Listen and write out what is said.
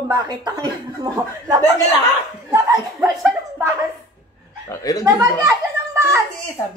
Bakit ang mo? Teka lang! Nabangga siya ng bus! Nabangga siya ng bus! Hindi, sabi.